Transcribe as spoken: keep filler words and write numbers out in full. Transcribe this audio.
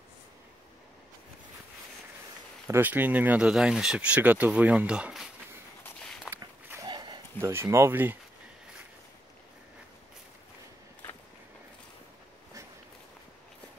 Rośliny miododajne się przygotowują do, do zimowli.